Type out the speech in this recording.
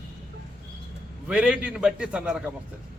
వెరైటీని బట్టి సన్న రకం వస్తుంది.